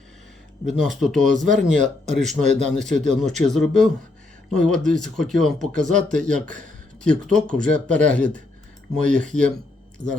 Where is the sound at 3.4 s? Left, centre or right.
Centre.